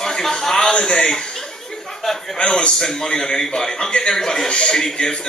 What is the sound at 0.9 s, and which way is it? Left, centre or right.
Speech, centre.